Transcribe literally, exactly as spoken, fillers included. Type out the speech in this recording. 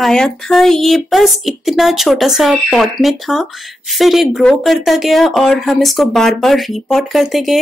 आया था ये बस इतना छोटा सा पॉट में था, फिर ये ग्रो करता गया और हम इसको बार बार रिपॉट करते गए।